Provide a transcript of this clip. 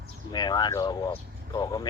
แม่มาดอกบอกพ่อกับแม